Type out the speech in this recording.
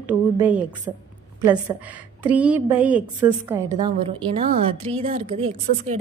2 by x plus 3 by x square தான் வரும். ஏன்னா 3 தான் இருக்குது, எக்ஸ் ஸ்கொயர்டு.